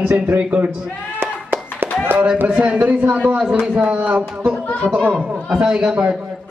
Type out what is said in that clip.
Consent Records. Represent diri sa ato, diri sa to. Asa ka part?